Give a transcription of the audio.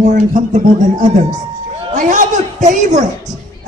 More uncomfortable than others. I have a favorite.